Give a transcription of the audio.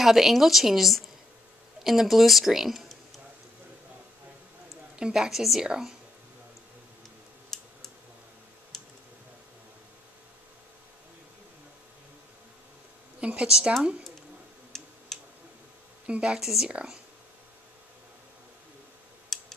How the angle changes in the blue screen and back to zero. And pitch down and back to zero.